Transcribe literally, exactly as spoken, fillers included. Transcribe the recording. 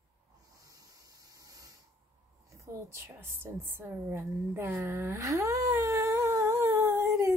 Full trust and surrender. It is.